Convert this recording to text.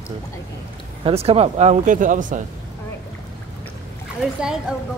Okay. Now let's come up. We'll go to the other side. All right. Other side, I'll go.